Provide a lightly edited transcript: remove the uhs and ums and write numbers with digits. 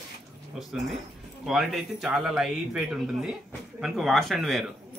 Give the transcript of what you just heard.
వస్తుంది. క్వాలిటీ అయితే చాలా లైట్ వెయిట్ ఉంటుంది మనకు. Wash and wear.